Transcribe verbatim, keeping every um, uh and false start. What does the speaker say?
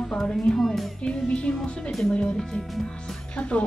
アルミホイルっていう備品も全て無料でついてます。あと。